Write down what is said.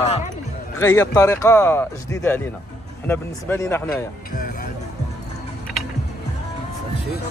غير هي الطريقة جديدة علينا حنا، بالنسبة لينا حنايا.